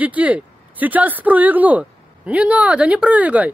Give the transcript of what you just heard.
Детей. Сейчас спрыгну. Не надо, не прыгай.